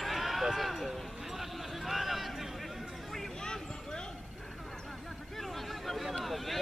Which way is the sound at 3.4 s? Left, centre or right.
Left.